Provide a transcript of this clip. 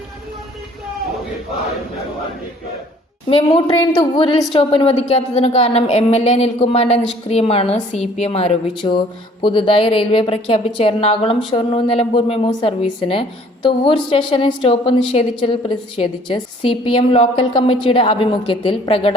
MEMU train തുവ്വൂരിൽ stop അനുവദിക്കാത്തതിന് കാരണം MLA അനിൽകുമാറിന്റെ നിഷ്ക്രിയമാണെന്ന് CPM ആരോപിച്ചു. പുതുതായി റെയിൽവേ പ്രഖ്യാപിച്ച എറണാകുളം ഷൊർണൂർ നിലമ്പൂർ മെമു സർവീസിന് തുവ്വൂർ സ്റ്റേഷനിൽ സ്റ്റോപ്പ് നിഷേധിച്ചതിൽ പ്രതിഷേധിച്ച് സിപിഎം ലോക്കൽ കമ്മിറ്റിയുടെ ആഭിമുഖ്യത്തിൽ പ്രകടനം.